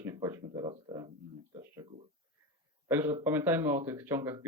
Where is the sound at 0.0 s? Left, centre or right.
Centre.